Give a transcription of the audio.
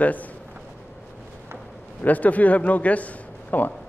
Yes. Rest of you have no guess? Come on.